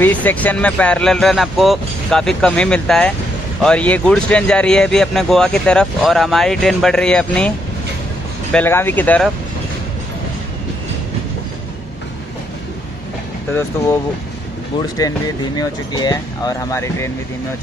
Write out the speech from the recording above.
इस सेक्शन में parallel run आपको काफ़ी कम ही मिलता है। और ये गुड्स ट्रेन जा रही है अभी अपने गोवा की तरफ और हमारी ट्रेन बढ़ रही है अपनी बेलगावी की तरफ। तो दोस्तों वो गुड्स ट्रेन भी धीमी हो चुकी है और हमारी ट्रेन भी धीमी हो।